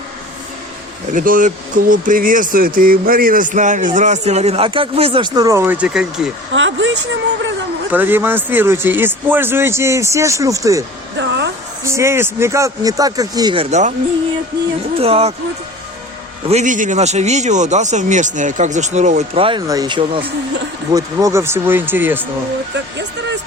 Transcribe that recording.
Ледовый клуб приветствует. И Марина с нами. Здравствуйте, Марина. А как вы зашнуровываете коньки? Обычным образом. Вот. Продемонстрируйте. Используете все шлюфты? Да. Все, не так, как Игорь, да? Нет, нет. вот Не так. Вот. Вы видели наше видео, да, совместное, как зашнуровать правильно. Еще у нас будет много всего интересного. Вот так. Я стараюсь.